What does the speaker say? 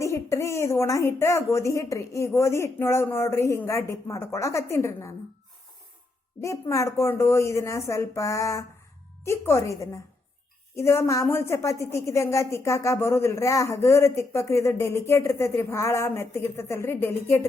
ಹಿಟ್ಟು ರೀ, ಇದು ಒಣ ಹಿಟ್ಟು, ಗೋಧಿ ಹಿಟ್ಟು ರೀ. ಈ ಗೋಧಿ ಹಿಟ್ಟಿನೊಳಗೆ ನೋಡ್ರಿ, ಹಿಂಗೆ ಡಿಪ್ ಮಾಡ್ಕೊಳಕತ್ತೀನಿ ರೀ ನಾನು. ಡಿಪ್ ಮಾಡಿಕೊಂಡು ಇದನ್ನು ಸ್ವಲ್ಪ ತಿಕ್ಕೋರಿ ಇದನ್ನು. ಇದು ಮಾಮೂಲು ಚಪಾತಿ ತಿಕ್ಕಿದಂಗೆ ತಿಕ್ಕಾಕ ಬರೋದಿಲ್ಲ ರೀ, ಹಗರ ತಿಕ್ಬೇಕ್ರಿ. ಇದು ಡೆಲಿಕೇಟ್ ಇರ್ತೈತೆ ರೀ, ಭಾಳ ಮೆತ್ತಗಿರ್ತೈತಲ್ರಿ, ಡೆಲಿಕೇಟ್.